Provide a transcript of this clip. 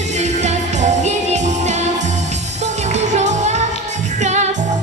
Raz powiedził czas, bo miał dużo ważnych spraw.